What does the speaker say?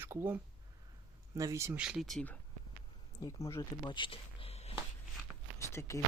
Шкувом на 8 шліців, як можете бачити. Ось такий.